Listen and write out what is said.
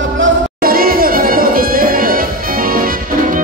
Aplauso, cariño para todos ustedes.